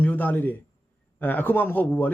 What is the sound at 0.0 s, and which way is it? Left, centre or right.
Speech, left.